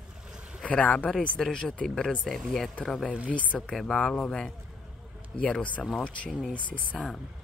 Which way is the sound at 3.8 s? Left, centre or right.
Centre.